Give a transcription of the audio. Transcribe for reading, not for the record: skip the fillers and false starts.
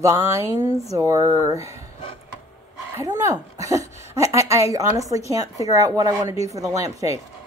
Vines or I don't know. I honestly can't figure out what I want to do for the lampshade.